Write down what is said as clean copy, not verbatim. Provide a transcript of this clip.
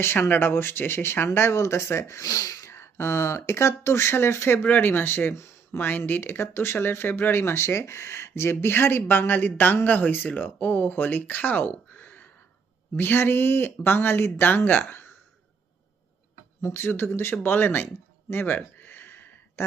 সান্ডাটা বসছে, সেই সান্ডায় বলতেছে ৭১ সালের ফেব্রুয়ারি মাসে, মাইন্ড it, ৭১ সালের ফেব্রুয়ারি মাসে যে বিহারি বাঙালি দাঙ্গা হয়েছিল, ও হোলি খাও, বিহারি বাঙালি দাঙ্গা, মুক্তিযুদ্ধ কিন্তু সে বলে নাই, নেভার।